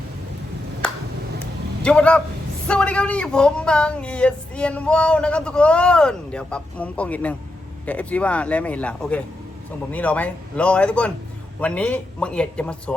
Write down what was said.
จุ๊บครับ สวัสดีครับ นี่ผมบังเอียดเซียนว่าวนะครับทุกคน เดี๋ยวปรับมุมกล้องนิดนึง เดี๋ยว FC ว่าแลไม่เห็นล่ะ โอเค ทรงผมนี้หล่อไหม หล่อเลยทุกคน วันนี้บังเอียดจะมาสอน